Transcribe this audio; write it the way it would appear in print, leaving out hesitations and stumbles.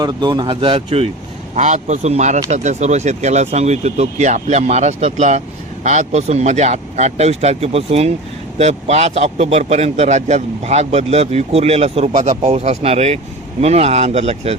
2024. आजपासून महाराष्ट्रातल्या सर्व शेतकऱ्याला सांगू इच्छितो की आपल्या महाराष्ट्रातला आजपासून म्हणजे 28 तारखेपासून तर 5 ऑक्टोबरपर्यंत राज्यात भाग बदलत विखुरलेला स्वरूपाचा पाऊस असणार आहे, म्हणून हा अंदाज लक्षात.